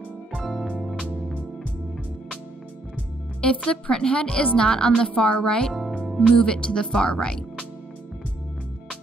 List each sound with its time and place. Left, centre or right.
0.5 s music: centre
3.3 s speech: left